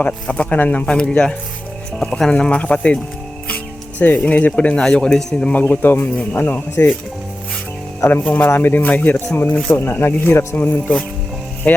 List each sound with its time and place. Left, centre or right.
0.0 s speech: left
0.9 s speech: centre
2.3 s speech: centre
5.5 s speech: left
8.2 s speech: left